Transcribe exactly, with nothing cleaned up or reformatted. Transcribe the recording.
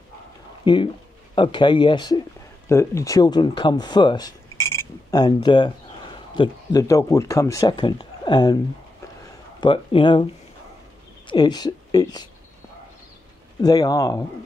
You, okay, yes, the, the children come first, and uh, the, the dog would come second. And but, you know, it's, it's, they are.